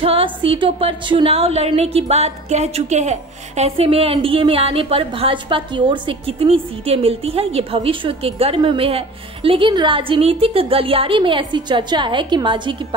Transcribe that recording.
6 सीटों पर चुनाव लड़ने की बात कह चुके हैं। ऐसे में एनडीए में आने पर भाजपा की ओर से कितनी सीटें मिलती है ये भविष्य के गर्भ में है, लेकिन राजनीतिक गलियारे में ऐसी चर्चा है कि मांझी की।